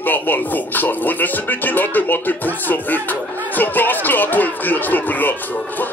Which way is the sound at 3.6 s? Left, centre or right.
Left.